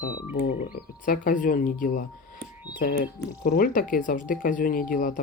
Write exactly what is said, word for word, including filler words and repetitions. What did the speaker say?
Бо це казённі діла. Це король такий завжди казённі діла.